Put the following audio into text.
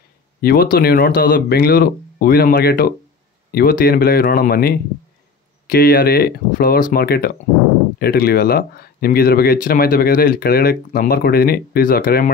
ಇವತ್ತು ನೀವು ನೋಡ್ತಾ ಇರೋದು ಬೆಂಗಳೂರು ಹೂವಿನ ಮಾರ್ಕೆಟು. ಇವತ್ತು ಏನು ಬೆಲೆ ನೋಡೋಣ ಬನ್ನಿ. KRA flowers market ರೇಟ್ಗಳಿವೆಲ್ಲ. ನಿಮಗೆ ಇದ್ರ ಬಗ್ಗೆ ಹೆಚ್ಚಿನ ಮಾಹಿತಿ ಬೇಕಾದರೆ ಇಲ್ಲಿ ಕೆಳಗಡೆ ನಂಬರ್ ಕೊಟ್ಟಿದ್ದೀನಿ, ಪ್ಲೀಸ್ ಕರೆ ಮಾಡಿ.